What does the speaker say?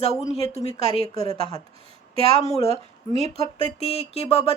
जाऊन हे तुम्ही कार्य करत आहात. त्यामुळं मी फक्त ती की बाबा.